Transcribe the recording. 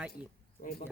อีก ไงบ่